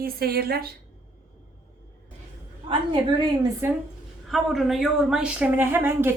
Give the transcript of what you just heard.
İyi seyirler. Anne böreğimizin hamurunu yoğurma işlemine hemen geçelim.